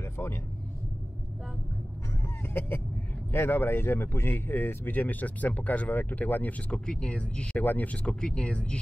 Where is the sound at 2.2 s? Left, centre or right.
Left.